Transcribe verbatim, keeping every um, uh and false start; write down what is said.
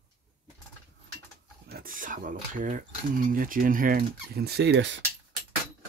Let's have a look here and get you in here and you can see this.